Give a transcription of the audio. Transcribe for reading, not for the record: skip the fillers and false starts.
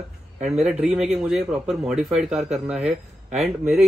And मेरा dream है कि मुझे proper modified car करना है। एंड मेरे